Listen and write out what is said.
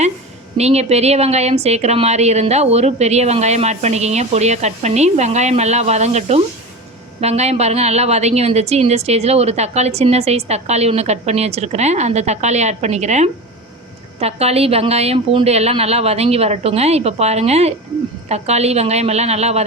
நீங்கள் பெரிய வெங்காயம் சேர்க்குற மாதிரி இருந்தால் ஒரு பெரிய வெங்காயம் ஆட் பண்ணிக்கிங்க. பொடியாக கட் பண்ணி வெங்காயம் நல்லா வதங்கட்டும். வெங்காயம் பாருங்கள் நல்லா வதங்கி வந்துச்சு. இந்த ஸ்டேஜில் ஒரு தக்காளி, சின்ன சைஸ் தக்காளி ஒன்று கட் பண்ணி வச்சுருக்கிறேன். அந்த தக்காளி ஆட் பண்ணிக்கிறேன். தக்காளி, வெங்காயம், பூண்டு எல்லாம் நல்லா வதங்கி வரட்டுங்க. இப்போ பாருங்கள், தக்காளி வெங்காயம் எல்லாம் நல்லா.